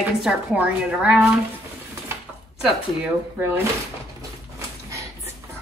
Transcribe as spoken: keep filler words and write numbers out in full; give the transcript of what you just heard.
I can start pouring it around. It's up to you, really. It's